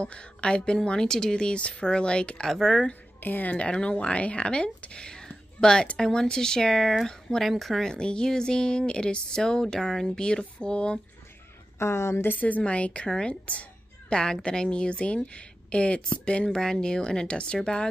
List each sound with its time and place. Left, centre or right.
0.0 s a woman's voice: left
3.2 s speech: left
3.5 s a woman's voice: left; by 7.9 s centre
7.9 s speech: centre
11.8 s a woman's voice: left
12.3 s a woman's voice: left; by 17.8 s centre